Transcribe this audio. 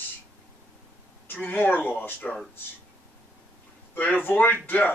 To more lost arts. They avoid death.